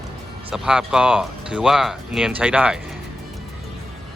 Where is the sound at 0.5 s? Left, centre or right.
Centre.